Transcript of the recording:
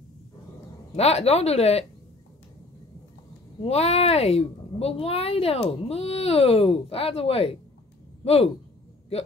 Not, don't do that. Why? But why though? Move out the way. Move. Go.